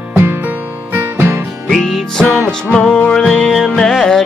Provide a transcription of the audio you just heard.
Need so much more than I.